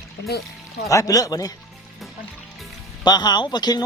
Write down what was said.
ไปเลอะ ไป ไปเลอะบัดนี้ ปลาหาว ปลาเค็งน